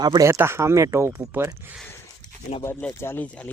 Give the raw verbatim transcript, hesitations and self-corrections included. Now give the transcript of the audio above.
આપણે હતા સામે ટોપ ઉપર, એના બદલે ચાલી ચાલી.